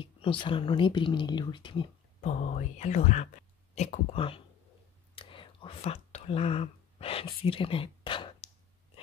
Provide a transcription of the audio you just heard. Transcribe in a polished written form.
Non saranno né i primi né gli ultimi. Poi, allora, ecco qua, ho fatto la sirenetta.